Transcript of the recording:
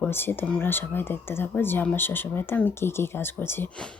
করছি। তোমরা সবাই দেখতে থাকো যে আমার শ্বশুরবাড়িতে আমি কী কী কাজ করছি।